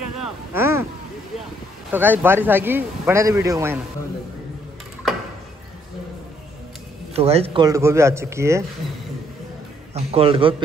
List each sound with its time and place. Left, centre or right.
0.2 s a sound: centre
1.9 s speech: centre
7.2 s speech: centre
9.9 s a man's voice: centre